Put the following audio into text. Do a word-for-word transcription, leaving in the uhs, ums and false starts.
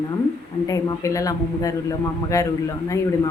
అంటే మా పిల్లల అమ్మమ్మ గారి ఊర్లో, మా అమ్మగారి ఊర్లో ఉన్న ఈవిడ మా.